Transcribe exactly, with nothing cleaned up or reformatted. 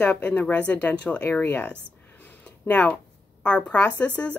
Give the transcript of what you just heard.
Up in the residential areas. Now, our processes